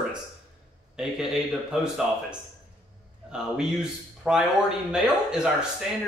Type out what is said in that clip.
AKA the post office. We use priority mail as our standard.